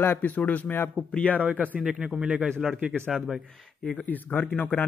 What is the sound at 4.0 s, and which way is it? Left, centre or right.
Speech, left.